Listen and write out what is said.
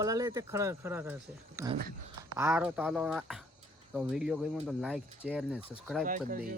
બોલા લે તે ખરા ખરા કરશે. આરો તો હાલો, તો વિડીયો ગમ્યો તો લાઈક, શેર ને સબસ્ક્રાઈબ કરી દેજો.